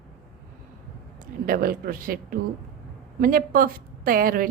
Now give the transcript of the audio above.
Double crochet 2, म्हणजे puff तयार होईल.